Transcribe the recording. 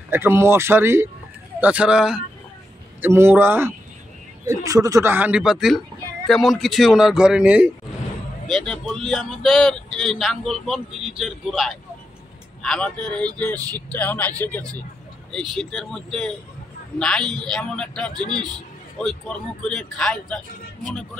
একটা মশারি, তাছাড়া মোড়া, ছোট ছোট হান্ডি পাতিল, তেমন কিছুই ওনার ঘরে নেই। বেদে পড়লি আমাদের এই নাঙ্গলবন্দ ব্রিজের গোড়ায়। আমাদের এই যে শীতটা এখন এসে গেছে, এই শীতের মধ্যে নাই এমন একটা জিনিস ওই কর্ম করে খায় মনে করে।